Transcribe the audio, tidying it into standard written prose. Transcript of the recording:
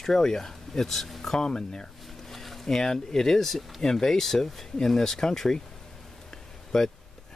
Australia. It's common there. And it is invasive in this country, but